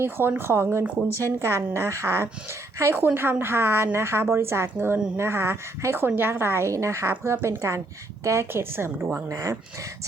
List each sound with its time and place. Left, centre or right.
0.0 s a woman's voice: right
1.0 s a woman's voice: left
1.4 s a woman's voice: right
9.3 s speech: right